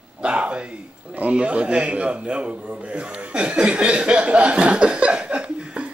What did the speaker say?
On the fade. On the fucking fade. Ain't gonna never grow back right.